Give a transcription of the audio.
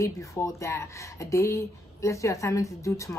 Before that, a day, let's say your assignment is due tomorrow.